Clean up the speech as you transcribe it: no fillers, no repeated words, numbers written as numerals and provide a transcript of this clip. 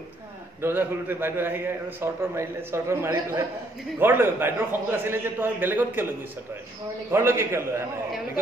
দৰ্জা খোলোতে বাইদেউ আহি আৰু চৰ্তৰ মাৰিলে, চৰ্তৰ মাৰি পেলাই ঘৰলৈ গ'ল। বাইদেউৰ খংটো আছিলে যে তই বেলেগত কিয় লৈ গৈছ, তই ঘৰলৈকে কিয় লৈ অহা নাই?